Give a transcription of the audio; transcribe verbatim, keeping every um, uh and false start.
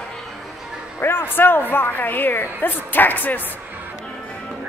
We don't sell vodka here. This is Texas.